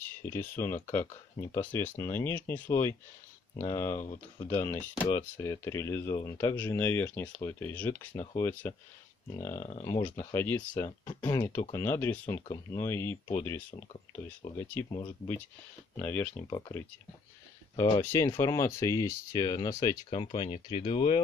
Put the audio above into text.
Рисунок как непосредственно на нижний слой, вот в данной ситуации это реализовано, также и на верхний слой. То есть жидкость находится, может находиться не только над рисунком, но и под рисунком. То есть логотип может быть на верхнем покрытии. Вся информация есть на сайте компании 3DWell.